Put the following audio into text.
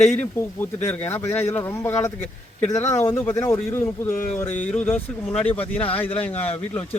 டெய்லியும் பூ பூத்துட்டே இருக்கும். ஏன்னா பார்த்தீங்கன்னா இதெல்லாம் ரொம்ப காலத்துக்கு கிட்டத்தட்ட நான் வந்து பார்த்தீங்கன்னா ஒரு 20 30 ஒரு 20 வருஷத்துக்கு முன்னாடியே பார்த்தீங்கன்னா இதெல்லாம் எங்கள் வீட்டில் வச்சு.